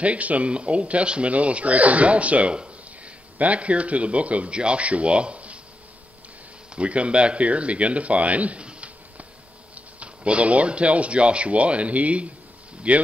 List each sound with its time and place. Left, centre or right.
0.0 s speech: right
0.5 s speech: right
6.7 s speech: right
9.9 s speech: right